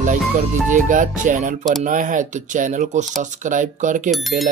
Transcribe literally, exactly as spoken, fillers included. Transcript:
Like कर दीजिएगा। Channel पर नए हैं तो चैनल को सब्सक्राइब करके बेल।